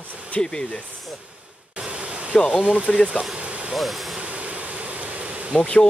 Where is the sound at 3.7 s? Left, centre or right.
Centre.